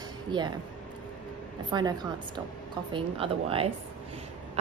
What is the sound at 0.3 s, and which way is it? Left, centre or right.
Speech, centre.